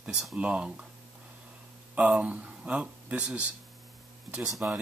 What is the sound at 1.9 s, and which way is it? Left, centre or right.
Speech, centre.